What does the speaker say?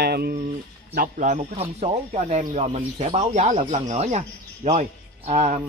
Đọc lại một cái thông số cho anh em rồi mình sẽ báo giá một lần nữa nha. Rồi.